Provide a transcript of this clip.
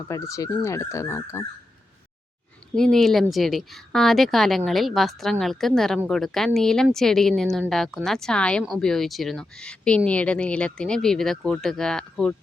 പഠിച്ചു കഴിഞ്ഞ് അടുത്തത് നോക്കാം. ഇനി നീലം ചെടി. ആദ്യകാലങ്ങളിൽ വസ്ത്രങ്ങൾക്ക് നിറം കൊടുക്കാൻ നീലം ചെടിയിൽ നിന്നുണ്ടാക്കുന്ന ചായം ഉപയോഗിച്ചിരുന്നു. പിന്നീട് നീലത്തിന് വിവിധ.